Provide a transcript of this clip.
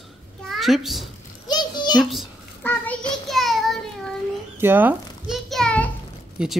Chips. Chips. पापा ये क्या है? क्या? ये क्या है? ये।